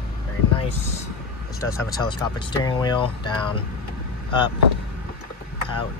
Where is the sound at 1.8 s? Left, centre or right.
Centre.